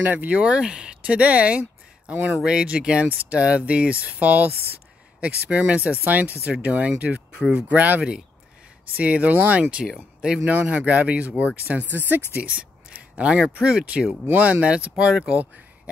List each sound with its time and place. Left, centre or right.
0.0 s speech: right
0.3 s speech: right
11.7 s speech: right
13.1 s speech: right